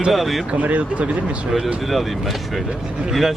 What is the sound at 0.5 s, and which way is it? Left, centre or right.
Speech, right.